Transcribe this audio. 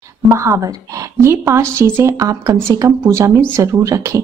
महावर। ये 5 चीजें आप कम से कम पूजा में जरूर रखें।